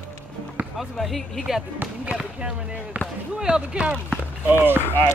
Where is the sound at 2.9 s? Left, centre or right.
Right.